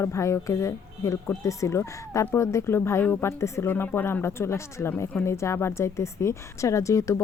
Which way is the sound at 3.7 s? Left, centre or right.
Left.